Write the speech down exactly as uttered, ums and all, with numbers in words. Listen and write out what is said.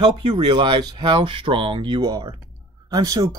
Help you realize how strong you are. I'm so